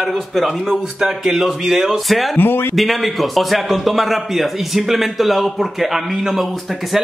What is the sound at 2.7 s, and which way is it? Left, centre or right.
A man's voice, centre.